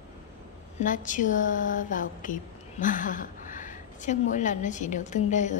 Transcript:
Nó chưa vào kịp. Chắc mỗi lần nó chỉ được từng đây rồi.